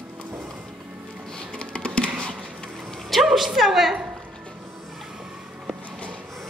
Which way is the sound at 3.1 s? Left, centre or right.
Centre.